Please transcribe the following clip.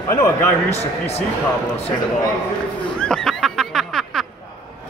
I know a guy who used to PC Pablo Sandoval.